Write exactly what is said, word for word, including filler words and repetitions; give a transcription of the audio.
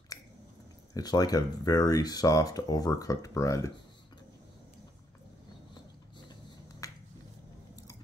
It's like a very soft, overcooked bread.